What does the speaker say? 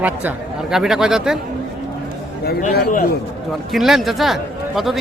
বাচ্চা। আর গাভীটা কয় দাঁতের? কিনলেন চাচা? কত?